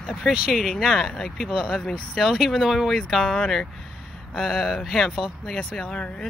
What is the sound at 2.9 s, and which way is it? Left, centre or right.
Speech, centre.